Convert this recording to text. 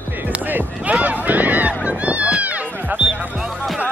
Sit.